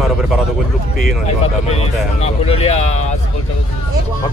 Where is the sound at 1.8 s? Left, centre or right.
Left.